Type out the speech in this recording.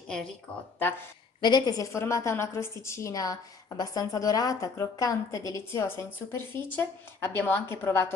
E ricotta. Vedete, si è formata una crosticina abbastanza dorata, croccante, deliziosa in superficie. Abbiamo anche provato.